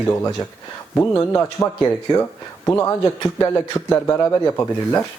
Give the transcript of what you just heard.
Olacak. Bunun önünü açmak gerekiyor. Bunu ancak Türklerle Kürtler beraber yapabilirler.